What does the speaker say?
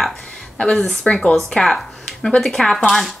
That was the sprinkles cap. I'm gonna put the cap on.